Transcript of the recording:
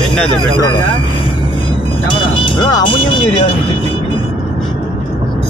என்னது பெட்ரோலா? அமுஞ்சும்.